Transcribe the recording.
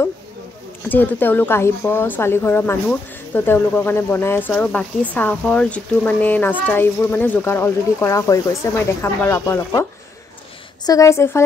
যিহেতু তেওঁলোক আহিব, ছোৱালী ঘৰৰ মানুহ, তো তেওঁলোকৰ কাৰণে বনাই আছোঁ। আৰু বাকী চাহৰ যিটো মানে নাস্তা, এইবোৰ মানে যোগাৰ অলৰেডি কৰা হৈ গৈছে। মই দেখাম বাৰু আপোনালোকক। চ' গাইজ, এইফালে।